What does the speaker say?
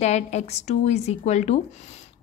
That x2 is equal to